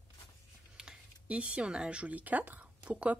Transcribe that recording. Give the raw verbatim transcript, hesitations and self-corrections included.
Ici, on a un joli cadre. Pourquoi